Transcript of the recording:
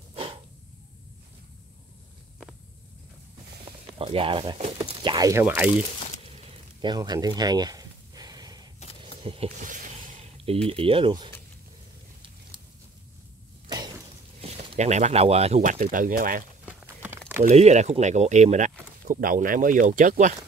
Rồi ra rồi, chạy hả mày. Cái hổ hành thứ hai nha. Y ỉa luôn. Chắc này bắt đầu thu hoạch từ từ nha các bạn. Có lý rồi đó, khúc này có bộ êm rồi đó. Khúc đầu nãy mới vô chớt quá.